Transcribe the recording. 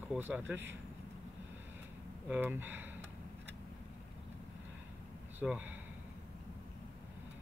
Großartig. So.